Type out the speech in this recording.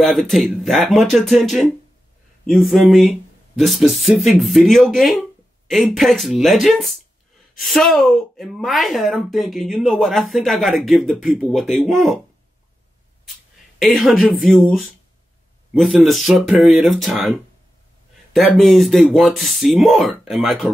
Gravitate that much attention? You feel me? The specific video game, Apex Legends? So, in my head, I'm thinking, you know what? I think I got to give the people what they want. 800 views within a short period of time. That means they want to see more. Am I correct?